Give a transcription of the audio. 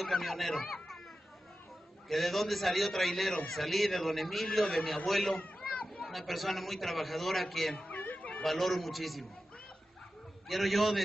Camionero. ¿Que de dónde salió trailero? Salí de don Emilio, de mi abuelo, una persona muy trabajadora a quien valoro muchísimo. Quiero yo